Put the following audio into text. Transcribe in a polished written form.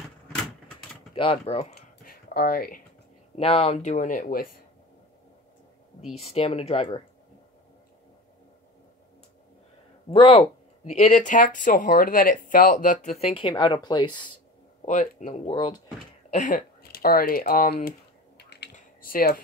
God, bro. Alright. Now I'm doing it with the Stamina Driver. Bro, it attacked so hard that it felt that the thing came out of place. What in the world? Alrighty, so yeah.